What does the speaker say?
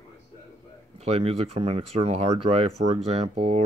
Play music from an external hard drive, for example,